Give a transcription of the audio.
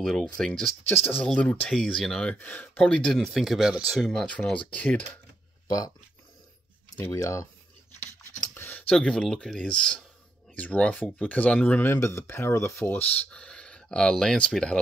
Little thing, just as a little tease, you know. Probably didn't think about it too much when I was a kid, but here we are. So I'll give it a look at his rifle, because I remember the Power of the Force Landspeeder had a